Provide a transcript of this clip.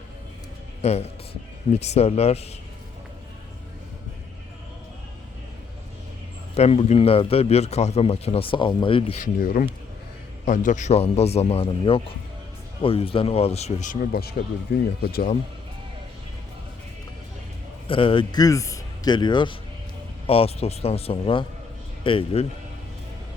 Evet, mikserler. Ben bugünlerde bir kahve makinesi almayı düşünüyorum. Ancak şu anda zamanım yok. O yüzden o alışverişimi başka bir gün yapacağım. Güz geliyor. Ağustos'tan sonra Eylül.